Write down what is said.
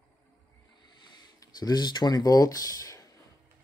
So this is 20 volts.